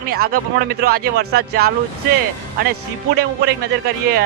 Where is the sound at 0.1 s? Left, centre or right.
Right.